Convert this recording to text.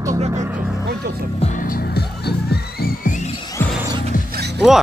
Dobra, kończył. Kończył.